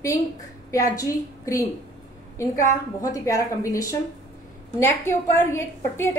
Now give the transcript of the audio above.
Pink, प्याजी, cream, इनका बहुत ही प्यारा कॉम्बिनेशन। नेक के ऊपर ये पट्टी।